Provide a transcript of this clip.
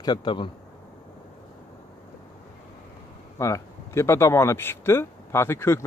Katta buni. Mana tepa tomoni pishibdi, pasti ko'k.